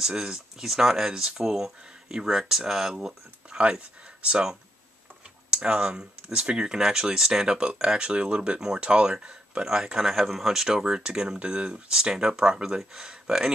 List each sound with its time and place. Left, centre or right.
0.0 s speech: centre
3.6 s speech: right